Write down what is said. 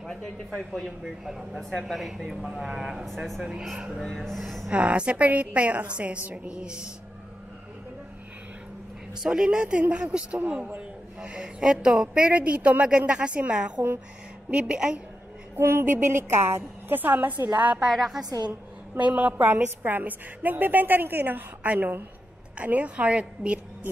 135 po yung beer pa lang. Tapos separate na yung mga accessories, dress. Ah, separate pa yung accessories. Soli natin, baka gusto mo. Eto, pero dito maganda kasi ma, kung bibili ka, kasama sila para kasi may mga promise-promise. Nagbebenta rin kayo ng ano yung heartbeat.